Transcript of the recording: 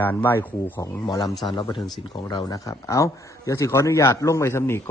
านไหว้ครูของหมอลำซานรับบันเทิงศิลป์ของเรานะครับ เอา เดี๋ยวสิขออนุญาตลงไปส่ำนี้